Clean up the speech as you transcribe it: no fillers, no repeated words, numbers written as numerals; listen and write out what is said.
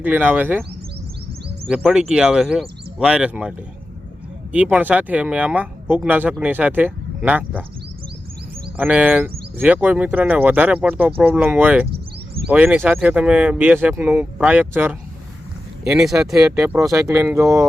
આવે છે, જે પડીકી આવે છે વાયરસ માટે, એ પણ સાથે અમે આમાં ફૂગનાશકની સાથે નાખતા. અને જે કોઈ મિત્રને વધારે પડતો પ્રોબ્લેમ હોય તો એની સાથે તમે બીએસએફનું પ્રાયક્ચર, એની સાથે ટેપ્રોસાયક્લિન જો.